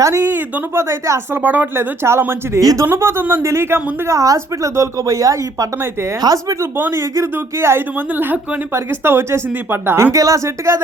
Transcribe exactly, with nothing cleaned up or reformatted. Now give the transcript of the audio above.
కానీ ఈ దున్నపోత అయితే అస్సలు పడవట్లేదు, చాలా మంచిది. ఈ దున్నపోత ఉందని తెలియక ముందుగా హాస్పిటల్ దోలుకోబోయా ఈ పడ్డనైతే. హాస్పిటల్ బోని ఎగిరి దూకి ఐదు మంది లాక్కొని పరిగిస్తా వచ్చేసింది ఈ పడ్డ. ఇంకెలా సెట్ కాదు.